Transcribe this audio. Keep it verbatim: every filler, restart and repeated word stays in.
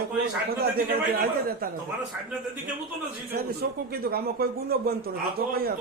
તો એ સાહેબને તેથી કહેવાય ને. હાજર રહેતા નથી. તમારા સાહેબને તેથી કેવું તો નથી. સાહેબે ચોખ્ખું કીધું કે આમાં કોઈ ગુનો બનતો નથી, તો કઈ.